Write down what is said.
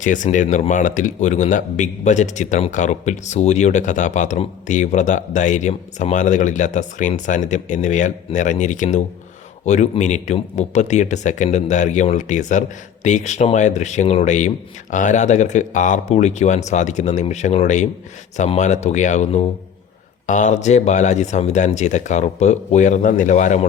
പിക്ചേഴ്സിന്റെ നിർമ്മാണത്തിൽ ഒരുങ്ങുന്ന big budget ചിത്രം കറുപ്പിൽ സൂര്യയുടെ കഥാപാത്രം തീവ്രത, ധൈര്യം, സമാനതകളില്ലാത്ത സ്ക്രീൻ സാന്നിധ്യം എന്നിവയാൽ നിറഞ്ഞിരിക്കുന്നു. 1 മിനിറ്റും 38 സെക്കൻഡും ദൈർഘ്യമുള്ള ടീസർ തീക്ഷ്ണമായ ദൃശ്യങ്ങളുടെയും ആരാധകർക്ക് ആർപ്പുവിളിക്കുവാൻ സാധിക്കുന്ന നിമിഷങ്ങളുടെയും സമ്മാനത്തുകയാകുന്നു. ആർ.ജെ. ബാലാജി സംവിധാനം ചെയ്ത കറുപ്പ് ഉയർന്ന നിലവാരമുള്ള.